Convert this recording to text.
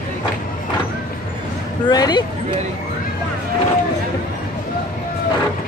Ready? Ready.